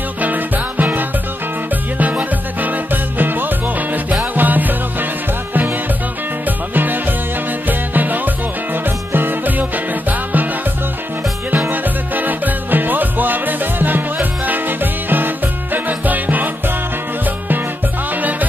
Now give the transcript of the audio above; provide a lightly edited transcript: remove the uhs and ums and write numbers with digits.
Que me está matando y el aguardiente que resta es muy poco. Este aguacero que me está cayendo, mamita mía ya me tiene loco. Con este frío que me está matando y el aguardiente que resta es muy poco. Ábreme la puerta, mi vida, que me estoy mojando. Ábreme.